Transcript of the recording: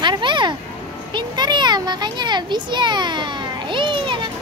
Marvel, pinter ya, makanya habis ya. Anak.